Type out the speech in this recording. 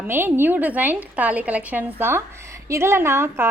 New design தாலி collections தான். இதில் நான்.